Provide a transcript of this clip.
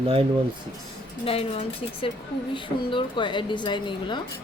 916। 916-এর খুবই সুন্দর ডিজাইন এগুলো।